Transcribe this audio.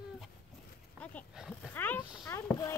Okay, I'm going.